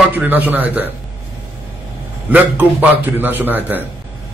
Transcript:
Back to the national item. Let's go back to the national item.